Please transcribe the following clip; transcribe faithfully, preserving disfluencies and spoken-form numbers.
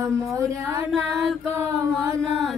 मोरा ना कवन।